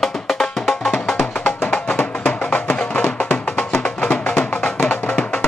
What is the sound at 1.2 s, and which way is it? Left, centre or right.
Music, left.